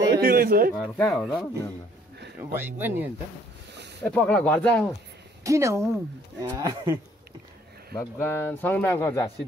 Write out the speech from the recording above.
कहाँ हो त? भइ पनि अन्त। ए पक्ला घर जा हो। किन हो? भगवान सँगमा जा।